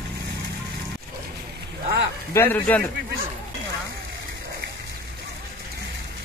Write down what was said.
இப்படி வந்துரு, இப்படி வந்துரு.